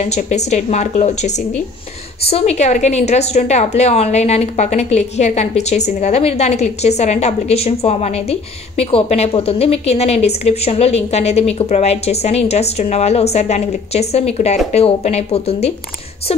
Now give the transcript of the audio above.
అని చెప్పేసి రెడ్ మార్క్లో వచ్చేసింది. సో మీకు ఎవరికైనా ఇంట్రెస్ట్ ఉంటే అప్లై ఆన్లైన్ అని పక్కనే క్లిక్ here కనిపించేసింది కదా, మీరు దాన్ని క్లిక్ చేశారంటే అప్లికేషన్ ఫామ్ అనేది మీకు ఓపెన్ అయిపోతుంది. మీకు కింద నేను డిస్క్రిప్షన్లో లింక్ అనేది మీకు ప్రొవైడ్ చేశాను. ఇంట్రెస్ట్ ఉన్న వాళ్ళు ఒకసారి దాన్ని క్లిక్ చేస్తే మీకు డైరెక్ట్గా ఓపెన్ అయిపోతుంది. సో.